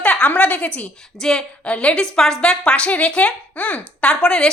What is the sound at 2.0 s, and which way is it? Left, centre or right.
A woman's voice, centre.